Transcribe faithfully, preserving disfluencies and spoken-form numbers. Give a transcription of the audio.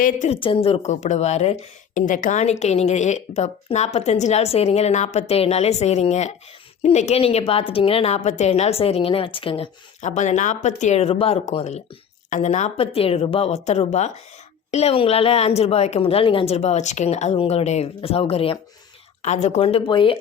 திருச்செந்தூர் கூப்பிடுவார். இந்த காணிக்கை நீங்கள் இப்போ நாற்பத்தஞ்சு நாள் செய்கிறீங்க, இல்லை நாற்பத்தேழு நாளே செய்கிறீங்க. இன்றைக்கே நீங்கள் பார்த்துட்டிங்கன்னா நாற்பத்தேழு நாள் செய்கிறீங்கன்னு வச்சுக்கோங்க. அப்போ அந்த நாற்பத்தி ஏழு ரூபா இருக்கும் அதில். அந்த நாற்பத்தி ஏழு ரூபா ஒத்த ரூபா இல்லை உங்களால் அஞ்சு ரூபா வைக்க முடிஞ்சாலும் நீங்கள் அஞ்சு ரூபா வச்சுக்கோங்க, அது உங்களுடைய சௌகரியம். அதை கொண்டு போய்.